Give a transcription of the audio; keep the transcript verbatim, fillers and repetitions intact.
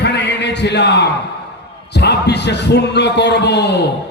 এখানে এনেছিলাম, ছাব্বিশে শূন্য করব।